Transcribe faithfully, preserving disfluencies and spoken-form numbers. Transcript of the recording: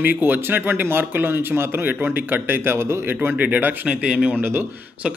మీకు వచ్చినటువంటి మార్కుల్లో నుంచి మాత్రం ఎటువంటి కట్ అయితే అవ్వదు, ఎటువంటి డిడక్షన్ అయితే ఏమీ ఉండదు. సో.